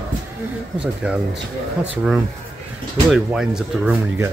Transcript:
Looks like the islands. Lots of room. It really widens up the room when you got